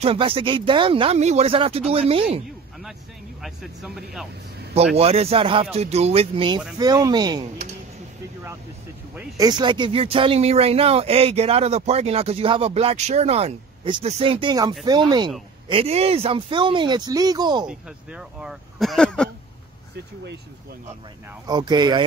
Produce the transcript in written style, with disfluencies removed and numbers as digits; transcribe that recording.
To investigate them, not me. What does that have to do with me? I'm not saying you. I said somebody else. But what does that have to do with me filming? We need to figure out this situation. It's like if you're telling me right now, hey, get out of the parking lot because you have a black shirt on. It's the same thing. I'm filming. Not, it is. I'm filming. It's legal. Because there are credible situations going on right now. Okay, I